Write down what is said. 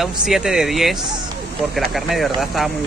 Un 7 de 10 porque la carne de verdad estaba muy